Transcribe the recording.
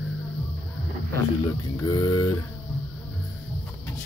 She's looking good.